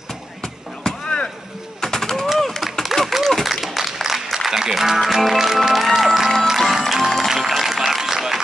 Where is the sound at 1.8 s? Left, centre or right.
Centre.